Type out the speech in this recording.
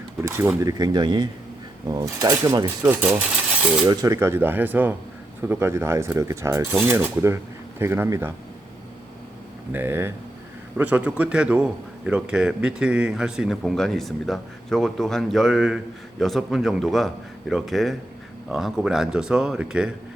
우리 직원들이 굉장히 깔끔하게 씻어서 또 열처리까지 다 해서 소독까지 다 해서 이렇게 잘 정리해 놓고들 퇴근합니다. 네. 그리고 저쪽 끝에도 이렇게 미팅 할 수 있는 공간이 있습니다. 저것도 한 16분 정도가 이렇게 한꺼번에 앉아서 이렇게.